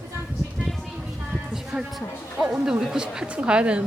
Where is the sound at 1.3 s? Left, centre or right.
Centre.